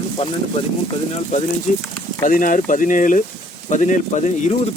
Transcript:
12, 13, 14, 15, 16, 17, 17, 20.